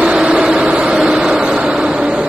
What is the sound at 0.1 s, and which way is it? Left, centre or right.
Vehicle, centre.